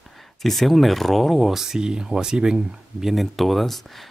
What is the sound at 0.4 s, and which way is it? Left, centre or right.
Speech, centre.